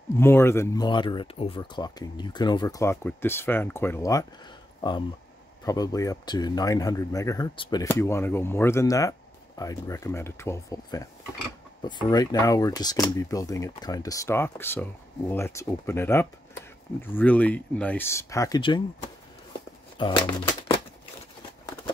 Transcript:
More than moderate overclocking. You can overclock with this fan quite a lot, probably up to 900 megahertz, but if you want to go more than that, I'd recommend a 12-volt fan. But for right now, we're just going to be building it kind of stock, so let's open it up. Really nice packaging.